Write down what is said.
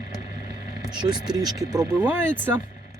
Щось трішки пробивається.